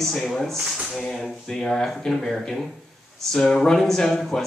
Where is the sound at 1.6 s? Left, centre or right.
Centre.